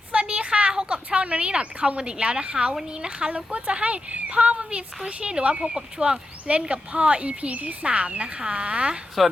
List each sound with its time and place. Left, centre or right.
0.1 s a sound: right
2.9 s speech: right
9.2 s speech: centre